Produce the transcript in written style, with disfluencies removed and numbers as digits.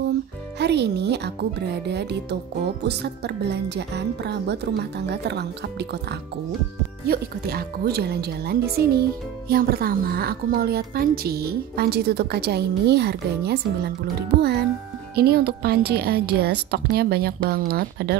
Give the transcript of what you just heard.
Hari ini aku berada di toko pusat perbelanjaan perabot rumah tangga terlengkap di kota aku. Yuk ikuti aku jalan-jalan di sini. Yang pertama, aku mau lihat panci. Panci tutup kaca ini harganya 90 ribuan. Ini untuk panci aja stoknya banyak banget, padahal